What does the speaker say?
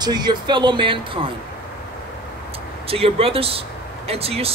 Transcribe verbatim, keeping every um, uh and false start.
To your fellow mankind, to your brothers and to your